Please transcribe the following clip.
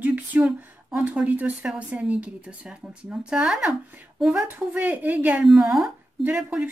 Subduction entre lithosphère océanique et lithosphère continentale. On va trouver également de la production